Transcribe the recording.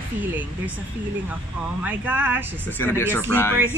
Feeling. There's a feeling of, oh my gosh, this is gonna be a sleeper.